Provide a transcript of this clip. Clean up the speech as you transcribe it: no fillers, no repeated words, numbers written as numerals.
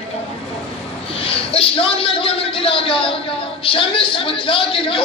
شلون ملقى من تلاقى شمس وتلاقي القمر.